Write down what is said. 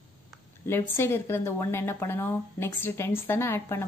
Left side இருக்கிற இந்த 1 என்ன பண்ணணும்? நெக்ஸ்ட் டென்ஸ் தானே ஆட் பண்ண.